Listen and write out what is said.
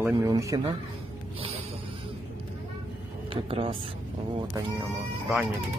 Мюнхена. Как раз вот они, здания.